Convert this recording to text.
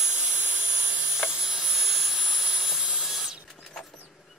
(no speech)